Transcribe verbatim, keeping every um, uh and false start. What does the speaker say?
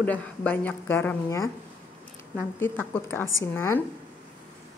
Udah banyak garamnya, nanti takut keasinan.